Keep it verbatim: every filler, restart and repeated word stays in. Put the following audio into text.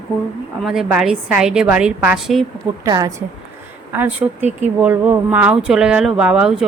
পুকুর আমাদের বাড়ির সাইডে, বাড়ির পাশেই পুকুরটা আছে। আর সত্যি কি বলবো, মাও চলে গেল, বাবাও চলে।